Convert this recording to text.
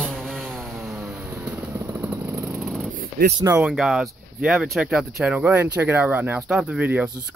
It's snowing, guys. If you haven't checked out the channel, go ahead and check it out right now. Stop the video, subscribe.